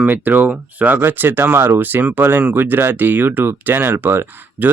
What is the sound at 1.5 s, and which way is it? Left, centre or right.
Speech, right.